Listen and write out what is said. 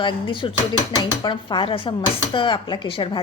अगदी सुटसुटीत नाही, पण फार असा मस्त आपला केशर भात.